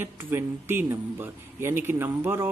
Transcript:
20 number, यानी कि number.